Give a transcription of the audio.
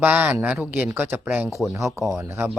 บ้านนะ ทุกเย็นก็จะแปรงขนเขาก่อนนะครับ